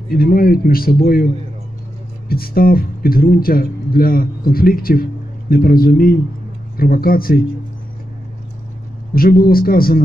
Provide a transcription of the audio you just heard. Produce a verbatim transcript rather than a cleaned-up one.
І не мають між собою підстав, підґрунтя для конфліктів, непорозумінь, провокацій. Вже було сказано.